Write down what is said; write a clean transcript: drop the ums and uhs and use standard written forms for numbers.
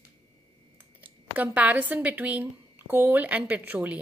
Comparison between coal and petroleum.